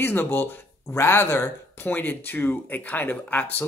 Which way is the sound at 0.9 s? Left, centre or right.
Left.